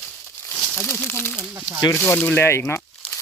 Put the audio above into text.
อายุที่คนรักษา อยู่ที่คนดูแลอีกเนาะ